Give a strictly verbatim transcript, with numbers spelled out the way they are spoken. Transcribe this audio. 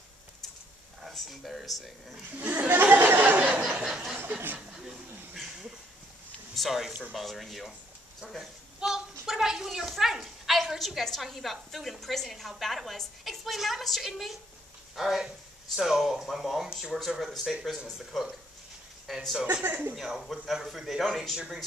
That's embarrassing. Sorry for bothering you. It's okay. Well, what about you and your friend? I heard you guys talking about food in prison and how bad it was. Explain that, Mister Inmate. All right. So my mom, she works over at the state prison as the cook. And so, you know, whatever food they don't eat, she brings